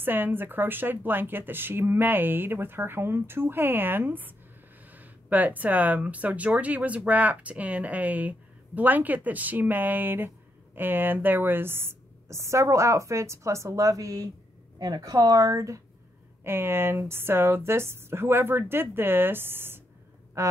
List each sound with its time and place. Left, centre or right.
0.0 s speech: right
16.4 s speech: right
20.4 s a sound: right